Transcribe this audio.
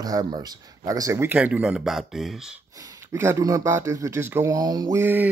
Have mercy. Like I said, we can't do nothing about this. We can't do nothing about this, but just go on with.